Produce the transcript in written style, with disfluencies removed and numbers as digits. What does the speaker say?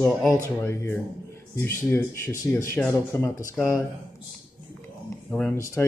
Little altar right here. You should see a shadow come out the sky around this table.